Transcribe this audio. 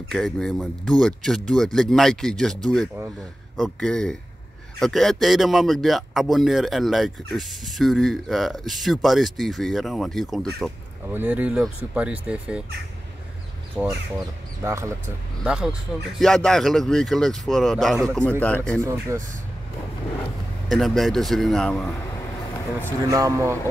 Kijk mee, man. Do it, just do it. Like Nike, just do it. Gewoon doen. Oké. Oké, tijden man, ik de abonneer en like Suparis TV hier, want hier komt het op. Abonneer jullie op Suparis TV voor dagelijkse filmpjes. Ja, dagelijks, wekelijks, voor dagelijks commentaar wekelijkse filmpjes. In en buiten Suriname. In Suriname.